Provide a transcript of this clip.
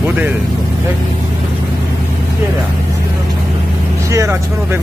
모델 100 시에라 1500.